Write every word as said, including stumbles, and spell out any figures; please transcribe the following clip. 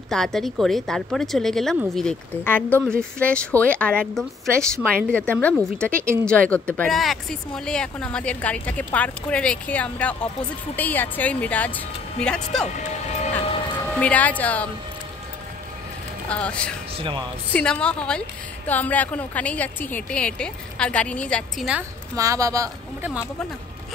তাড়াতাড়ি করে তারপরে চলে গেলাম মুভি দেখতে, একদম রিফ্রেশ হয়ে আর একদম ফ্রেশ মাইন্ডে, যাতে আমরা মুভিটাকে এনজয় করতে পারি। আমরা অ্যাক্সিস মলে এখন আমাদের গাড়িটাকে পার্ক করে রেখে আমরা অপোজিট ফুটেই আছে ওই মিরাজ, মিরাজ তো হ্যাঁ মিরাজ cinema cinema hall. তো আমরা এখন ওখানেই যাচ্ছি হেঁটে হেঁটে, আর গাড়ি নিয়ে যাচ্ছি না। মা বাবা, ওটা মা বাবা না।